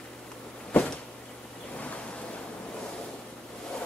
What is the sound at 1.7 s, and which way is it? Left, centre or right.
Waves, left.